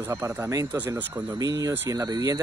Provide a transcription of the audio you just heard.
Los apartamentos, en los condominios y en la vivienda.